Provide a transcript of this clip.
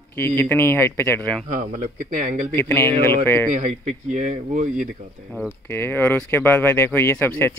कि कितनी हाइट पे चढ़ रहे हो। हाँ, मतलब कितने एंगल पे, कितने एंगल पे, कितनी हाइट पे की है, वो ये दिखाते हैं। ओके, और उसके बाद भाई देखो ये सबसे।